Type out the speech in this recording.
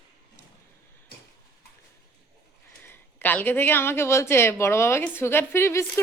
কালকে থেকে আমাকে বলছে বড় বাবাকে sugar free biscuit.